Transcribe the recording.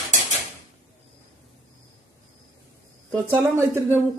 तर चला मैत्रिणी.